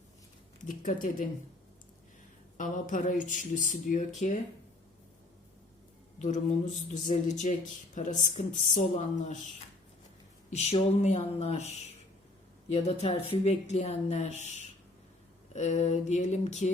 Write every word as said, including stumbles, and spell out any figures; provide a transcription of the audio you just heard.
Dikkat edin. Ama para üçlüsü diyor ki durumunuz düzelecek. Para sıkıntısı olanlar, işi olmayanlar ya da terfi bekleyenler, e, diyelim ki.